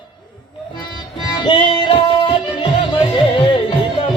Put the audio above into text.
ಈ ರಾತ್ರಿ ನಮಗೆ.